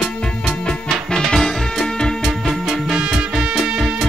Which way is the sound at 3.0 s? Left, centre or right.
Right.